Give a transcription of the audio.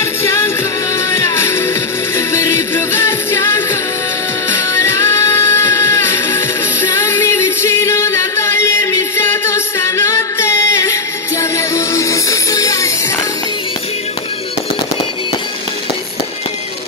Ancora, per riprovarci ancora. Stammi vicino da togliermi il fiato stanotte. Ti avrei voluto sussurrare. Stammi vicino quando tutti diranno di stare.